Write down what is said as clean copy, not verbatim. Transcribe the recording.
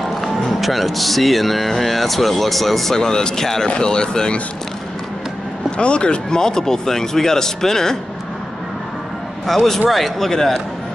I'm trying to see in there. Yeah, that's what it looks like. It looks like one of those caterpillar things. Oh, look, there's multiple things. We got a spinner. I was right. Look at that.